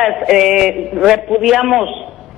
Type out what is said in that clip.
Repudiamos.